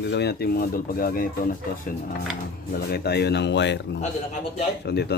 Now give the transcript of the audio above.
Gagawin natin mga dol pag ganito na sitwasyon, lalagay tayo ng wire, no? So dito.